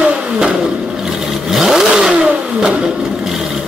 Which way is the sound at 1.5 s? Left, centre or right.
Centre.